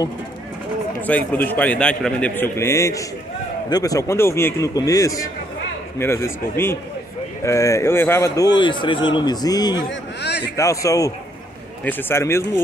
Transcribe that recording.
Consegue produto de qualidade para vender para o seu cliente. Entendeu, pessoal? Quando eu vim aqui no começo, primeiras vezes que eu vim, eu levava dois, três volumezinhos e tal, só o necessário mesmo.